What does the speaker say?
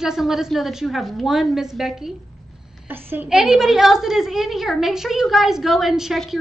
Us and let us know that you have won, Miss Becky. A Saint Anybody else that is in here, make sure you guys go and check your